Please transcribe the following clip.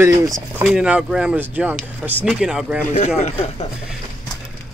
Video is cleaning out Grandma's junk, or sneaking out Grandma's junk.